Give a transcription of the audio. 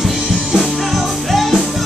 Now there's